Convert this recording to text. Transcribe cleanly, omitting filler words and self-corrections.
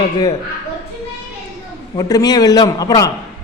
ஒற்றுமையே வெல்லும். அப்புறம்?